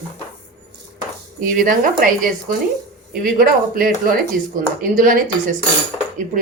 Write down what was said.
ఈ విధంగా ఫ్రై చేసుకొని ఇవి కూడా ఒక ప్లేట్లోనే తీసుకుందాం, ఇందులోనే తీసేసుకుందాం. ఇప్పుడు.